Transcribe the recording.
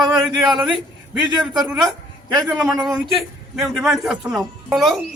చేయాలని బీజేపీ తరఫున చేజర్ల మండలం నుంచి మేము డిమాండ్ చేస్తున్నాం.